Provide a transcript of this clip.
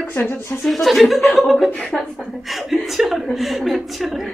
クションちょっと写真撮って送ってください。めっちゃある。めっちゃある。